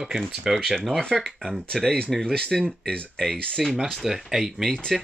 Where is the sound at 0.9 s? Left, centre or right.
Centre.